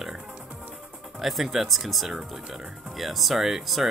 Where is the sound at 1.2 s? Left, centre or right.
Centre.